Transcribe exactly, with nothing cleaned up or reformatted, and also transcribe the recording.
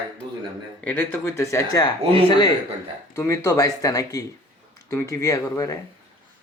বুঝুন আপনি। এটাই তো কইতেছি। আচ্ছা ছেলে, অনুমান করে কোনটা? তুমি তো বাইস্তা নাকি? তুমি কি বিয়া করবে রে?